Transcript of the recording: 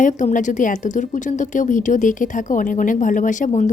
তোমরা যদি এতদূর পর্যন্ত কেউ ভিডিও দেখে থাকো, অনেক অনেক ভালোবাসা বন্ধু।